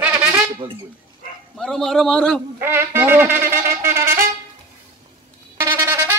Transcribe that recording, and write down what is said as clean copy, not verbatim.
उसके पास बोल। मारो, मारो, मारो, मारो।